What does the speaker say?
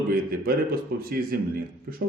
Робити перепис по всій землі. Пішов.